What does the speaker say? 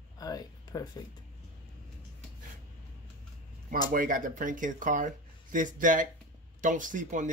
Alright, perfect. My boy got the Prank Kids card. This deck, don't sleep on this.